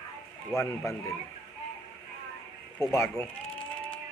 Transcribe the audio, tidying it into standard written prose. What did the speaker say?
One bundle. Po bago.